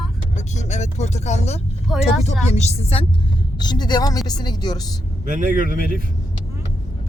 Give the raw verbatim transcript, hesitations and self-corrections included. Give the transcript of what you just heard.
Bakayım, evet, portakallı. Topi top yemişsin sen. Şimdi devam etmesine gidiyoruz. Ben ne gördüm Elif?